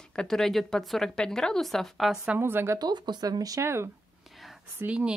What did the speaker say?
которая идет под 45 градусов, а саму заготовку совмещаю с линией.